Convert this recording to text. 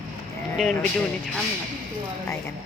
เดินไปดูในถ้ำก่อน ไปกัน